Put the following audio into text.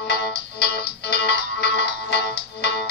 (no speech)